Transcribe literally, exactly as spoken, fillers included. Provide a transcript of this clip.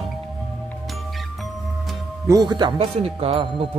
요거 그때 안 봤으니까 한번.